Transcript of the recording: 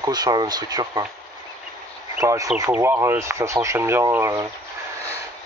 Sur la même structure, quoi. Enfin, il faut voir si ça s'enchaîne bien.